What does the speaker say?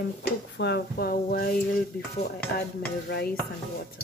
Cook for a while before I add my rice and water.